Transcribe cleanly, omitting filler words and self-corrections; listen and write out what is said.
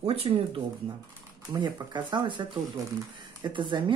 Очень удобно. Мне показалось, это удобно. Это замена.